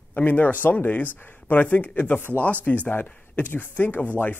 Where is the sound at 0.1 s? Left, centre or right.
Left.